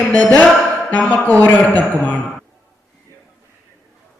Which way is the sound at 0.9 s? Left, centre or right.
Left.